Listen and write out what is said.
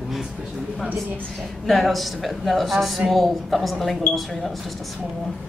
You did yesterday. No, that was just a bit. No, that was just small. That wasn't the lingual artery. That was just a small one.